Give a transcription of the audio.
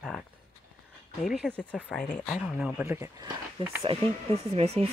Packed. Maybe because it's a Friday. I don't know. But look at this. I think this is missing.